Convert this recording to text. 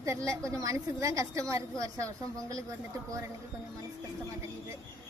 தெரில, கொஞ்சம் மனசுக்கு தான் கஷ்டமாக இருக்குது. வருஷம் வருஷம் பொங்கலுக்கு வந்துட்டு போகிற அன்னைக்கு கொஞ்சம் மனசு கஷ்டமாக தெரியுது.